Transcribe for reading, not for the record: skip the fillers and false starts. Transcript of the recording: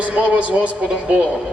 Розмова з Господом Богом.